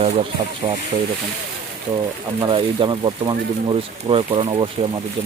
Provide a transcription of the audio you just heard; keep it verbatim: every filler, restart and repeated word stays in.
হাজার সাতশো আটশো এরকম। তো আপনারা এই দামে বর্তমান যদি মরিচ ক্রয় করেন, অবশ্যই আমাদের জন্য।